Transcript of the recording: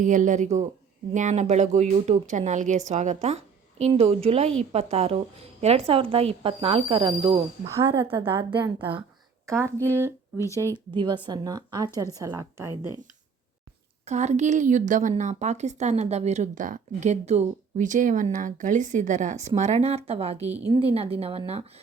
ಎಲ್ಲರಿಗೂ ಜ್ಞಾನ ಬೆಳಗು ಯೂಟ್ಯೂಬ್ ಚಾನಲ್ಗೆ ಸ್ವಾಗತ. ಇಂದು ಜುಲೈ 26, 2024ರಂದು ಭಾರತದಾದ್ಯಂತ ಕಾರ್ಗಿಲ್ ವಿಜಯ್ ದಿವಸನ್ನು ಆಚರಿಸಲಾಗ್ತಾ ಇದೆ. ಕಾರ್ಗಿಲ್ ಯುದ್ಧವನ್ನು ಪಾಕಿಸ್ತಾನದ ವಿರುದ್ಧ ಗೆದ್ದು ವಿಜಯವನ್ನು ಗಳಿಸಿದರ ಸ್ಮರಣಾರ್ಥವಾಗಿ ಇಂದಿನ ದಿನವನ್ನು.